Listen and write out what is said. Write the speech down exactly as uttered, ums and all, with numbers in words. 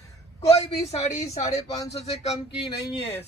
कोई भी साड़ी साढ़े पाँच सौ से कम की नहीं है।